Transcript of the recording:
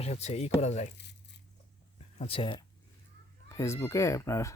হচ্ছে ই করা যায়, হচ্ছে ফেসবুকে আপনার।